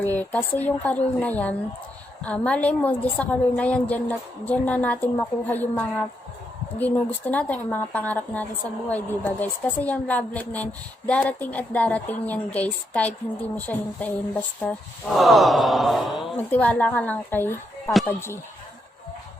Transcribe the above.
Kasi yung career na yan, malay mo, dyan sa career na yan, dyan na natin makuha yung mga ginugusto natin o mga pangarap natin sa buhay, di ba guys? Kasi yung love life na yan, darating at darating yan guys, kahit hindi mo siya hintayin, basta magtiwala ka lang kay Papa G.